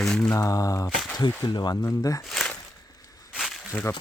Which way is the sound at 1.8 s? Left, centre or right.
Left.